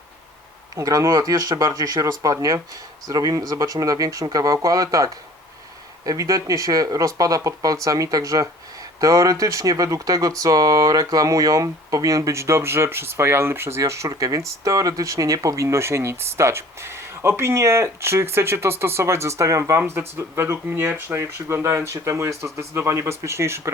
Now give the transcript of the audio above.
Granulat jeszcze bardziej się rozpadnie. Zobaczymy na większym kawałku, ale tak. Ewidentnie się rozpada pod palcami, także teoretycznie według tego, co reklamują, powinien być dobrze przyswajalny przez jaszczurkę, więc teoretycznie nie powinno się nic stać. Opinię, czy chcecie to stosować, zostawiam Wam. Według mnie, przynajmniej przyglądając się temu, jest to zdecydowanie bezpieczniejszy